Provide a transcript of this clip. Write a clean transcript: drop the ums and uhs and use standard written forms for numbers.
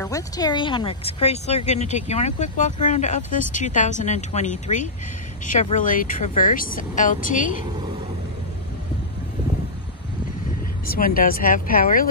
With Terry Henricks Chrysler, going to take you on a quick walk around of this 2023 Chevrolet Traverse LT. This one does have power.